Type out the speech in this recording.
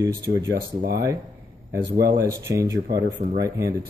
Use to adjust lie, as well as change your putter from right-handed.